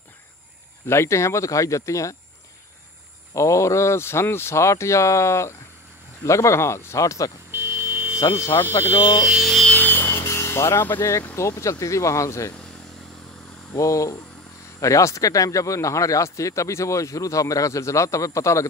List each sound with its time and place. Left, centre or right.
0.8 s speech: left
3.3 s speech: left
7.5 s buzzer: right
8.2 s speech: left
9.4 s a sound: centre
9.8 s a sound: left
10.0 s a sound: left
11.0 s speech: left
13.7 s speech: left